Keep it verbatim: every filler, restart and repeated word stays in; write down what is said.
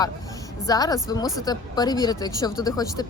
Зараз ви мусите перевірити, якщо ви туди хочете.